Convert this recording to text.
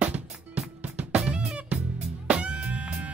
(no speech)